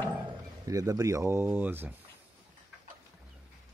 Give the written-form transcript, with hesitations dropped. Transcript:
Ele é da Briosa.